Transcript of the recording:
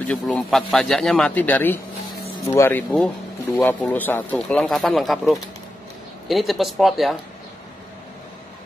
74, pajaknya mati dari 2021. Kelengkapan lengkap, bro. Ini tipe sport ya.